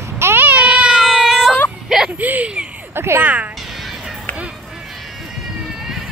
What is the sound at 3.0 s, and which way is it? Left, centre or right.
Speech, right.